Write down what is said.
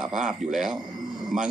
ภาพอยู่แล้วมัน